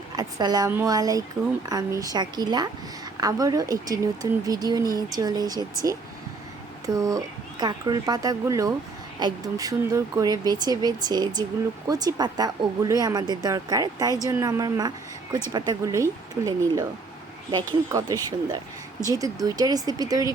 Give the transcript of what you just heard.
আসসালামু আলাইকুম, আমি শাকিলা আবারও একটি নতুন ভিডিও নিয়ে চলে এসেছি। তো কাঁকরোল পাতাগুলো একদম সুন্দর করে বেছে বেছে যেগুলো কচি পাতা ওগুলোই আমাদের দরকার, তাই জন্য আমার মা কচি পাতাগুলোই তুলে নিল। দেখেন কত সুন্দর। যেহেতু দুইটা রেসিপি তৈরি।